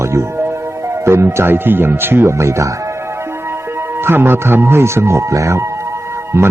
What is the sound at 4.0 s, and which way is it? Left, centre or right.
Speech, right.